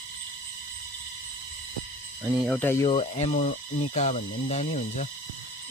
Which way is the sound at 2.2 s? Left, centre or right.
Centre.